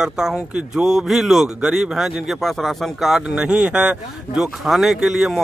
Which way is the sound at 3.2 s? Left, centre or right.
Centre.